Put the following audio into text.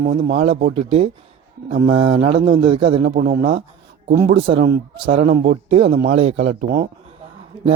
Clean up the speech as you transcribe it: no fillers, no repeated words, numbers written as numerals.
நம்ம வந்து மாலை போட்டுட்டு நம்ம நடந்து வந்ததுக்கு அது என்ன பண்ணுவோம்னா, கும்பிடு சரணம் போட்டு அந்த மாலையை கலட்டுவோம்.